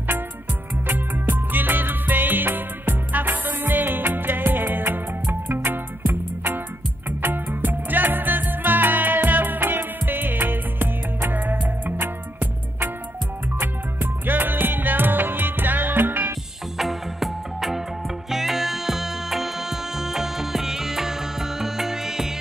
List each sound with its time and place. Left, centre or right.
0.8 s music: right
14.2 s music: right
16.7 s music: centre